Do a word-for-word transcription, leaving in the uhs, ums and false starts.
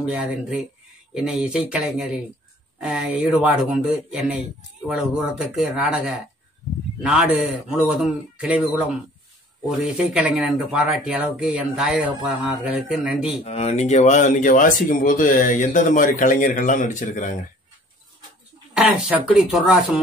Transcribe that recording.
முடியாது என்று என்னை இசைக்கலைஞரில் ஈடுபாடு கொண்டு என்னை இவ்வளவு தூரத்துக்கு நாடக நாடு முழுவதும் கிழவிகுளம் ஒரு இசைக்கலைஞன் என்று பாராட்டிய அளவுக்கு என் தாய் தகப்பனார்களுக்கு நன்றி. நீங்க வா நீங்க வாசிக்கும் போது எந்தெந்த மாதிரி கலைஞர்கள்லாம் நடிச்சிருக்கிறாங்க? சக்குடி துர்ராசு.